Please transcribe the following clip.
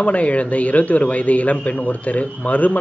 கணவனை இழந்த 21 வயது இளம்பெண் ஒருத்தர் மர்ம.